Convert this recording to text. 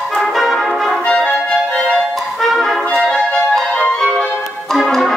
(no speech)